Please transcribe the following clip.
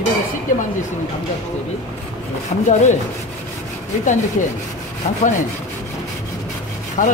집에서 쉽게 만들 수 있는 감자 수제비. 감자를 일단 이렇게 강판에 갈아.